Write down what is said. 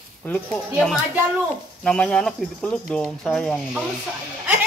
Peluk kok. Diam aja lu. Namanya anak dipeluk dong, sayang dong. Sayang.